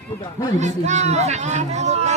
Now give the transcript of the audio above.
Gol dari.